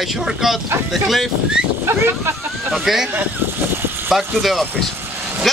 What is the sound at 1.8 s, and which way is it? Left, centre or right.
Speech, right.